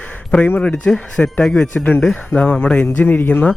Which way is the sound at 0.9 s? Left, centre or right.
Centre.